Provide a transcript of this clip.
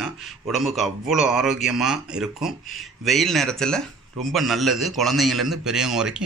உடம்புக்கு அவ்வளோ ஆரோக்கியமாக இருக்கும். வெயில் நேரத்தில் ரொம்ப நல்லது. குழந்தைங்கலேருந்து பெரியவங்க வரைக்கும்.